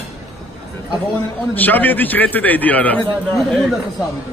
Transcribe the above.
Aber ohne den Schau, wie er dich rettet, Eddie, Alter. Nur das Wasabi.